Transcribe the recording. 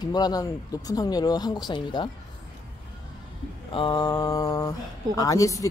빈모라는 높은 확률로 한국산입니다. 아닐 수도.